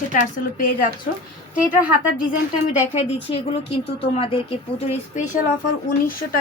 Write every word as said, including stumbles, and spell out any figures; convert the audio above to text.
টার্সেলও পেয়ে যাচ্ছ। তো এটার হাতার ডিজাইনটা আমি দেখাই দিচ্ছি। এগুলো কিন্তু তোমাদেরকে পুজোর স্পেশাল অফার উনিশশো টাকা।